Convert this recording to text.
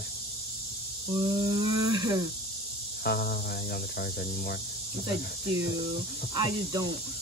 You don't have a Charizard anymore. Yes, I do. I just don't.